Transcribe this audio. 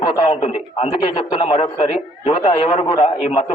పోతా ఉంటుంది. అందుకే చెప్తున్నా మరొకసారి, యువత ఎవరు కూడా ఈ మత్తు.